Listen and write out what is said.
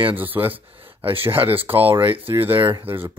Kansas with. I shot his call right through there. There's a